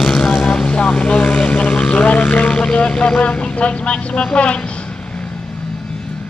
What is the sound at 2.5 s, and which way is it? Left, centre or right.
Vehicle, left.